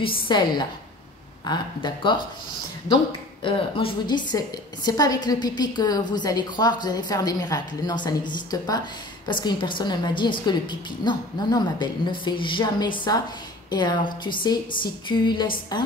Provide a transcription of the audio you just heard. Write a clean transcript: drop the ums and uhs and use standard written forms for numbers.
Sel, hein, d'accord? Donc, moi je vous dis, c'est pas avec le pipi que vous allez croire que vous allez faire des miracles. Non, ça n'existe pas. Parce qu'une personne, elle m'a dit, est-ce que le pipi? Non, non, non, ma belle, ne fais jamais ça. Et alors, tu sais, si tu laisses un